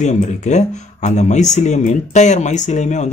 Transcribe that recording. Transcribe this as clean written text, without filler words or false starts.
இருக்குது. அந்த mycelium entire மைசிலியமே வந்து.